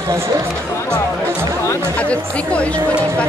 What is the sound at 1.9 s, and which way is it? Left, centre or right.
Speech, centre.